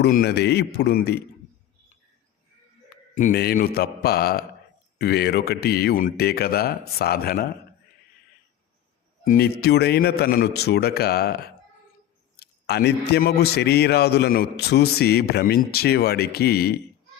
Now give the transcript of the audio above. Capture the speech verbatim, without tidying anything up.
ఇప్పుడున్నదే ఇప్పుడుంది. నేను తప్ప వేరొకటి ఉంటే కదా సాధన. నిత్యుడైన తనను చూడక అనిత్యమగు శరీరాదులను చూసి భ్రమించేవాడికి.